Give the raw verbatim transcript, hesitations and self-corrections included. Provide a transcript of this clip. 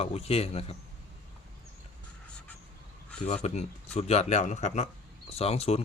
โอเคนะครับ ถือว่าเป็นสุดยอดแล้วนะครับเนาะสองศูนย์